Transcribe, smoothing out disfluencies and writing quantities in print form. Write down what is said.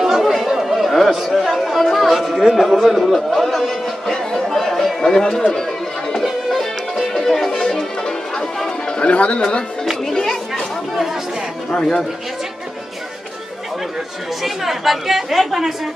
Evet. Burada, burada. Ali Hadi nerede? Ali Hadi nerede? Ha gel. Bak gel. Ver bana sen.